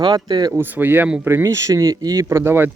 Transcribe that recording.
У своєму приміщенні і продавати.